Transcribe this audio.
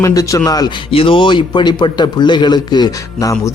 என்று சொன்னால், இதோ இப்படிப்பட்ட பிள்ளைகளுக்கு நாம்.